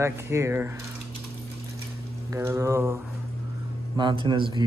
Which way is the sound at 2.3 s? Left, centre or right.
Centre.